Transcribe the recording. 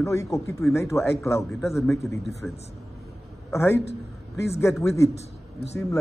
Iko kitu inaitwa iCloud. It doesn't make any difference. Right? Please get with it. You seem like